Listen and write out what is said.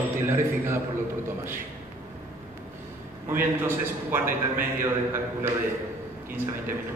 Cautelares fijadas por el doctor Tomasi. Muy bien, entonces un cuarto intermedio de cálculo de 15 a 20 minutos.